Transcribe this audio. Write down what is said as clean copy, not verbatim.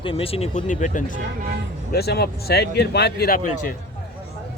તે મેસીની ખુદની પેટર્ન છે. પ્લસ આમાં સાઈડ ગેર 5 ગેર આપેલ છે.